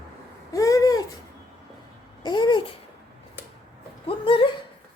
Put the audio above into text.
Evet. Evet. Bunları.